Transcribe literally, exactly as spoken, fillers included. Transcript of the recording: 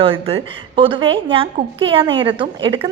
ഇത്. പൊതുവേ ഞാൻ കുക്ക് ചെയ്യാൻ നേരത്തും എടുക്കുന്ന.